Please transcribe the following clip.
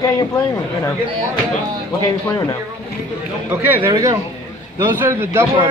Game you playing right now? What game you playing right now? Okay, there we go. Those are the double.